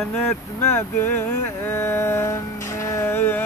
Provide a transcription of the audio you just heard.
Etmedin mi?